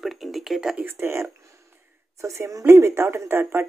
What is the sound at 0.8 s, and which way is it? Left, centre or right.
Speech, right.